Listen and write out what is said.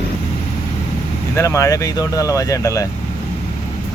ഇന്നലെ മഴ പെയ്തുകൊണ്ട് നല്ല മജ ഉണ്ടല്ലേ?